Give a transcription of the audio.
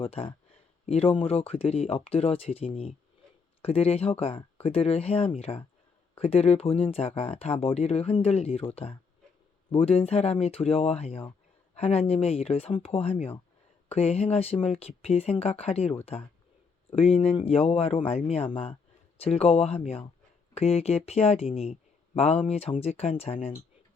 이러므로 그들이 엎드러지리니 그들의 혀가 그들을 해함이라. 그들을 보는 자가 다 머리를 흔들리로다. 모든 사람이 두려워하여 하나님의 일을 선포하며 그의 행하심을 깊이 생각하리로다. 의인은 여호와로 말미암아 즐거워하며 그에게 피하리니 마음이 정직한 자는